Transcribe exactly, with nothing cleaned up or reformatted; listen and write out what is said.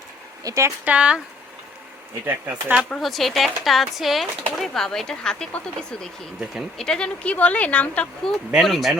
এটা একটা। এটা একটা আছে। তারপর হচ্ছে এটা একটা আছে। ওরে বাবা, এটার হাতে কত কিছু দেখি। দেখেন। এটা যেন কি বলে নামটা খুব ব্যানন। পরিচিত।